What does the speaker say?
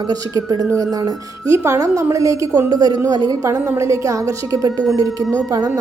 ആകർഷിക്കപ്പെടുന്നു എന്നാണ്. ഈ പണം നമ്മളിലേക്ക് കൊണ്ടുവരുന്നു, അല്ലെങ്കിൽ പണം നമ്മളിലേക്ക് ആകർഷിക്കപ്പെട്ടുകൊണ്ടിരിക്കുന്നു, പണം.